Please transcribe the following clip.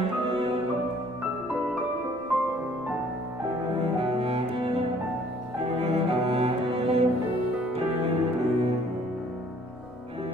(no speech)